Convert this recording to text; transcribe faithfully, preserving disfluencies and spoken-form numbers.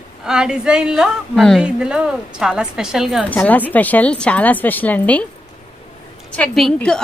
ఆ డిజైన్ లో మళ్ళీ ఇందులో చాలా స్పెషల్ గా చాలా స్పెషల్, చాలా స్పెషల్ అండి. Check pink.